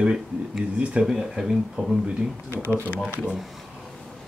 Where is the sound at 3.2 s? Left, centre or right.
Centre.